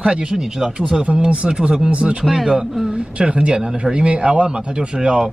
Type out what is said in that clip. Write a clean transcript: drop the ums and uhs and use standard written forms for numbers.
会计师你知道，注册个分公司，注册公司成立一个，这是很简单的事儿，因为 L1 嘛，它就是要。